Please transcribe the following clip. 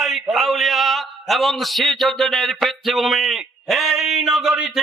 আউলিয়া এবং শ্রী চৈতন্যের পিতৃভূমি। এই নগরীতে।